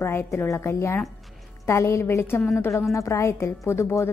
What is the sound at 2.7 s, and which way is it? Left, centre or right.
A woman's voice, left.